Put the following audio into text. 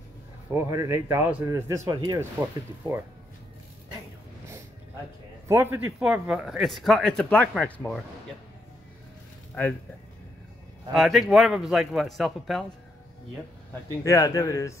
$408, and this one here is $454. Damn. I can't. $454. For, it's called, it's a Black Max mower. Yep. I think one of them is like what, self-propelled? Yep. I think that's what it is. Yeah, there it is.